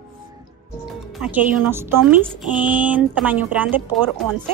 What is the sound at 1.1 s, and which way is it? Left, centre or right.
Speech, centre.